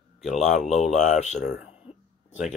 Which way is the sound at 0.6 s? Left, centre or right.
Centre.